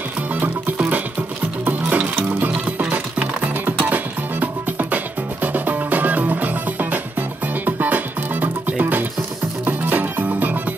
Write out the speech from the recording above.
Like this.